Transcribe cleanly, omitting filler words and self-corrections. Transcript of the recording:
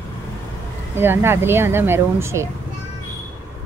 இது வந்து அதுலேயே வந்து மெரூன் ஷேட்.